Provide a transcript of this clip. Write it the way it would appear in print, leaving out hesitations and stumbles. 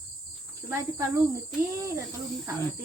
สบายที่ปลาลุงนี่ติกันปลาลุงกินข้าวแล้วติ